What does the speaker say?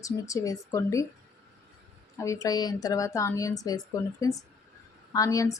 పచ్చిమిర్చి వేసుకోండి. అవి ఫ్రై అయిన తర్వాత ఆనియన్స్ వేసుకోండి ఫ్రెండ్స్. ఆనియన్స్.